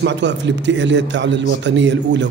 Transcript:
سمعتوها في الابتهالات على الوطنية الأولى.